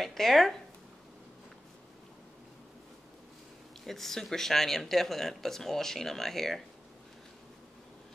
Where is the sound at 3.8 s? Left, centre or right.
Centre.